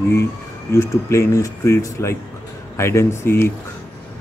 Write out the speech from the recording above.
We used to play in the streets like hide and seek.